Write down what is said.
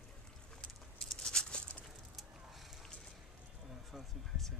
فاطمة حسن.